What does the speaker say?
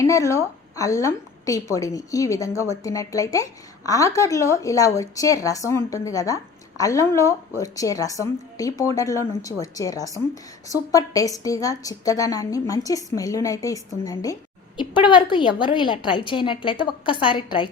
స్ట్రైనర్లో అల్లం టీ పొడిని ఈ విధంగా ఒత్తినట్లయితే ఆఖరిలో ఇలా వచ్చే రసం ఉంటుంది కదా, అల్లంలో వచ్చే రసం, టీ పౌడర్లో నుంచి వచ్చే రసం సూపర్ టేస్టీగా చిక్కదనాన్ని మంచి స్మెల్లునైతే ఇస్తుందండి. ఇప్పటి వరకు ఎవరు ఇలా ట్రై చేయనట్లయితే ఒక్కసారి ట్రై.